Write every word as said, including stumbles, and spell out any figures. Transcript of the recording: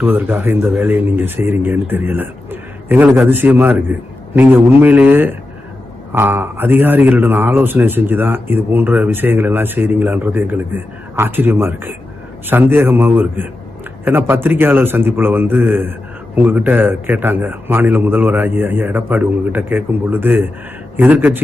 காட்டுவதற்காக இந்த வேலையை நீங்கள் செய்கிறீங்கன்னு தெரியல. எங்களுக்கு அதிசயமாக இருக்குது. நீங்கள் உண்மையிலேயே ஆ, அதிகாரிகளிடம் ஆலோசனை செஞ்சு தான் இது போன்ற விஷயங்கள் எல்லாம் செய்கிறீங்களான்றது எங்களுக்கு ஆச்சரியமாக இருக்குது, சந்தேகமாகவும் இருக்குது. ஏன்னா பத்திரிகையாளர் சந்திப்பில் வந்து உங்ககிட்ட கேட்டாங்க, மாநில முதல்வராகிய ஐயா எடப்பாடி உங்ககிட்ட கேட்கும் பொழுது எதிர்க்கட்சி.